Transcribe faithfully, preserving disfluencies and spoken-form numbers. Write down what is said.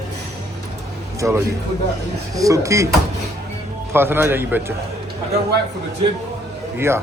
چلو جی، سکھی پھس نہ جائی وچ۔ I don't work for the gym. Yeah.